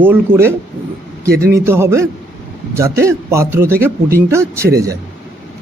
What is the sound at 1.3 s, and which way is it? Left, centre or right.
Speech, right.